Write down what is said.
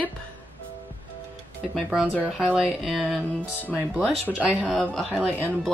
Like my bronzer, highlight, and my blush, which I have a highlight and